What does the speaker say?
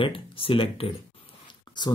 Get selected. So